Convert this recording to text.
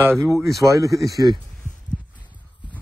If you walk this way, look at this view.